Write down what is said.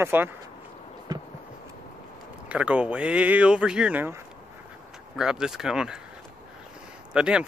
Fun. Gotta go way over here now. Grab this cone. That damn